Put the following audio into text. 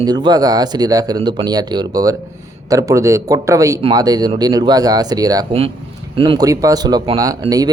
நிர்வாக ஆசிரியராக இருந்து பணியாற்றி வருபவர். தற்பொழுது கொற்றவை மாத இதனுடைய நிர்வாக ஆசிரியராகவும், இன்னும் குறிப்பாக சொல்லப்போனால்.